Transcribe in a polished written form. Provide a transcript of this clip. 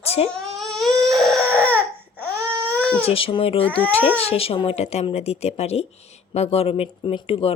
যে সময় রোদ উঠে সে সময়টাতে আমরা দিতে পারি, বা গরমের একটু গরম।